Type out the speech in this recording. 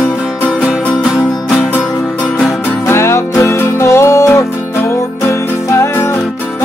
South moves north and north moves south.